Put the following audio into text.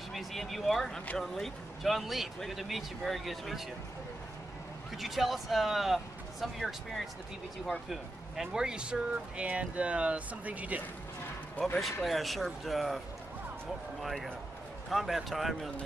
Museum. You are? I'm John Leap. John Leap. Good to meet you. Very good to meet you. Could you tell us some of your experience in the PB-2 Harpoon and where you served and some things you did? Well, basically, I served my combat time in